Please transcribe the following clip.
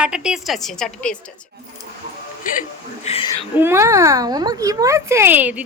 চাটা টেস্ট আছে, চাটা টেস্ট আছে। উমা, উমা কি বলছে?